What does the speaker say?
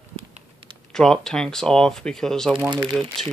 drop tanks off because I wanted it to